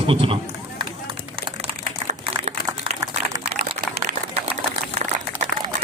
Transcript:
కూర్చున్నాం.